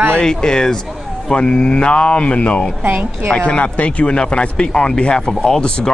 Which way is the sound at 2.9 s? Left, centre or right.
Right.